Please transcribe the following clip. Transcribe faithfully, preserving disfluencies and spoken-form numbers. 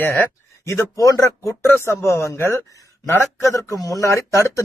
இது போன்ற குற்ற சம்பவங்கள் நடக்கிறதுக்கு முன்னாடி தடுத்து.